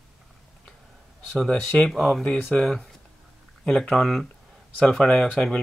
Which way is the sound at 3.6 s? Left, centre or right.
Centre.